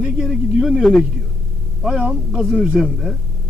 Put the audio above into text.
Ne geri gidiyor ne öne gidiyor. Ayağım gazın üzerinde.